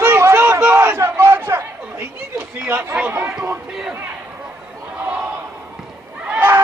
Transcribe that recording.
Chapman! You can see that, son.